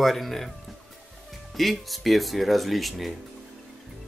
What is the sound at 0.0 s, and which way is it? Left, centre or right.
Speech, centre.